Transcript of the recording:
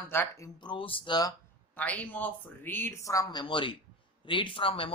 That improves the time of read from memory. Read from memory.